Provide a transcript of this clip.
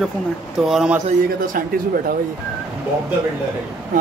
जो फोन है तो, और हमारे साथ ये कहता साइंटिस्ट भी बैठा हुआ है, ये Bob the builder है।